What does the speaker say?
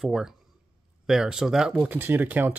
4 there. So that will continue to count